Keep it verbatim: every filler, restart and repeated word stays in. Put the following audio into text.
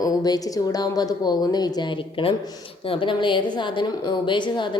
ഉപയോഗിച്ച് ചൂടാകുമ്പോൾ അത് പോകുമെന്ന് വിചാരിക്കണം. അപ്പോൾ നമ്മൾ ഏത് സാധനം ഉപയോഗിച്ച സാധനം.